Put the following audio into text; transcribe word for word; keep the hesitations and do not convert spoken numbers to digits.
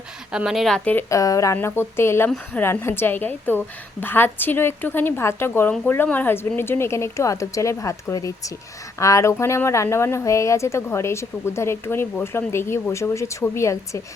মানে রাতের রান্না করতে এলাম রান্নার জায়গায়। তো ভাত ছিল একটুখানি, ভাতটা গরম করলাম, আর হাজব্যান্ডের জন্য এখানে একটু আতপ চালের ভাত করে দিচ্ছি। আর ওখানে আমার রান্নাবান্না হয়ে গেছে, তো ঘরে এসে পুকুর ধারে একটুখানি বসলাম, দেখি বসে বসে ছবি আঁকছে।